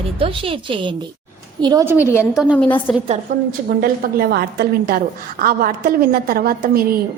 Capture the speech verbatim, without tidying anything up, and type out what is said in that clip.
Share చేయండి. ఈరోజు మీరు ఎంతో నమ్మిన స్త్రీ తరపు నుంచి గుండెలు పగిలే వార్తలు వింటారు. ఆ వార్తలు విన్న తర్వాత మీరు.